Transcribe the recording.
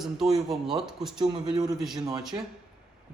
Презентую вам лот костюми велюрові жіночі.